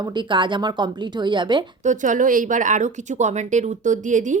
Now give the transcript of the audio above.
মোটামুটি কাজ আমার কমপ্লিট হয়ে যাবে। তো চলো এইবার আরও কিছু কমেন্টের উত্তর দিয়ে দিই।